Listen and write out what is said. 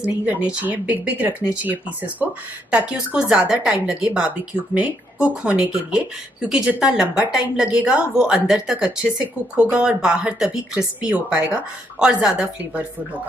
नहीं करने चाहिए, बिग बिग रखने चाहिए पीसेस को, ताकि उसको ज़्यादा टाइम लगे बारबेक्यू में कुक होने के लिए, क्योंकि जितना लंबा टाइम लगेगा वो अंदर तक अच्छे से कुक होगा और बाहर तभी क्रिस्पी हो पाएगा और ज़्यादा फ्लेवरफुल होगा।